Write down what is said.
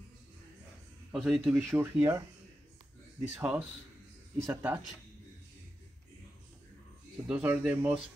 Also need to be sure here this hose is attached. So those are the most